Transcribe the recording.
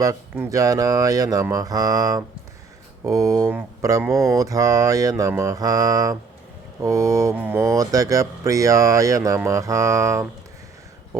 ഭഞ്ജനായ നമഃ. ഓം പ്രമോദായ നമഃ. ഓം മോദകപ്രിയായ നമഃ.